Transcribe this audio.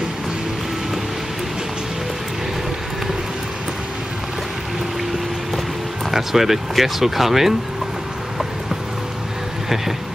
That's where the guests will come in.